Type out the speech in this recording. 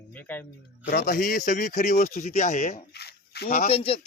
मी काय तर आता ही सगळी खरी वस्तुस्थिती आहे. तू त्यांच्या.